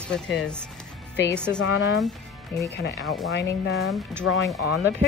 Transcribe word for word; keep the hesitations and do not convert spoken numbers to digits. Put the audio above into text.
With his faces on them, maybe kind of outlining them, drawing on the picture.